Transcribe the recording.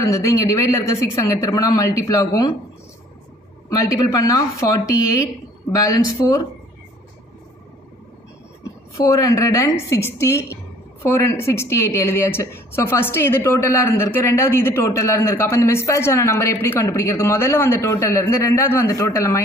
இருந்தது. இங்கே டிவைடில் இருக்க 6 அங்கே திரும்பினா மல்டிபிள் ஆகும். மல்டிபிள் பண்ணால் 48, பேலன்ஸ் 4, 460, 468 எழுதியாச்சு. ஸோ ஃபஸ்ட்டு இது டோட்டலாக இருந்திருக்கு, ரெண்டாவது இது டோட்டலாக இருந்திருக்கு. அப்போ இந்த மிஸ்மேட்ச் ஆன நம்பர் எப்படி கண்டுபிடிக்கிறது? முதல்ல வந்த டோட்டல்ல இருந்து ரெண்டாவது வந்த டோட்டலை.